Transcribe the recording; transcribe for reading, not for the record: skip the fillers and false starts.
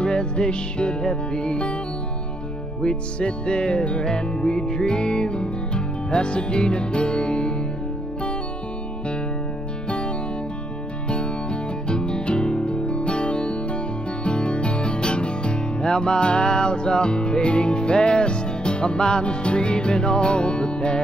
As they should have been. We'd sit there and we'd dream Pasadena days. Now my eyes are fading fast, my mind's dreaming of the past.